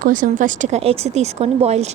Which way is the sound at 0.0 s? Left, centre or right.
Right.